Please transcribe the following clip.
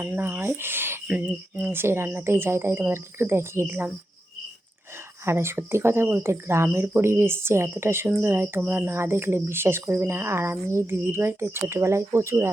রান্না হয় সেই রান্নাতেই যাই, তাই তোমাদেরকে একটু দেখিয়ে দিলাম। আর সত্যি কথা বলতে গ্রামের পরিবেশ যে এতটা সুন্দর হয় তোমরা না দেখলে বিশ্বাস করবে না। আর আমি এই দিদির বাড়িতে ছোটোবেলায় প্রচুর।